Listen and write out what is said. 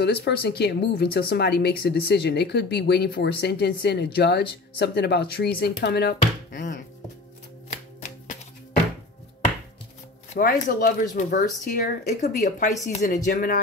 So this person can't move until somebody makes a decision. They could be waiting for a sentencing, a judge, something about treason coming up. Why is the Lovers reversed here? It could be a Pisces and a Gemini.